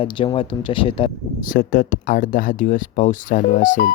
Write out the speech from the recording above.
जेव्हा तुमच्या शेतात सतत 8-10 दिवस पाऊस चालू असेल.